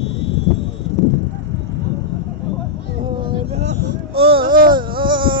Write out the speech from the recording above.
Oh.